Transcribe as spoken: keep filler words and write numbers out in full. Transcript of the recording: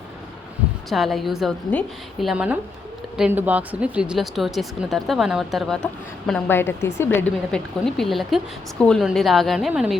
చాలా యూజ్ అవుతుంది. ఇలా మనం రెండు బాక్సుల్ని ఫ్రిడ్జ్లో స్టోర్ చేసుకున్న తర్వాత వన్ అవర్ తర్వాత మనం బయటకు తీసి బ్రెడ్ మీద పెట్టుకొని పిల్లలకి స్కూల్ నుండి రాగానే మనం.